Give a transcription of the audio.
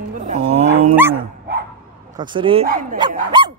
엉. 각설이.